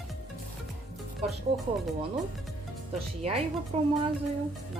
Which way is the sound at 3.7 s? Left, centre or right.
Centre.